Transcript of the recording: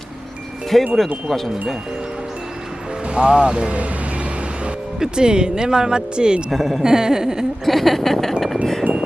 테이블에 놓고 가셨는데. 아, 네네. 그치? 내 말 맞지?